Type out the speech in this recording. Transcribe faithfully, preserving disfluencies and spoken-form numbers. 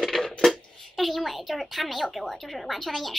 但是因为就是他没有给我就是完全的演示。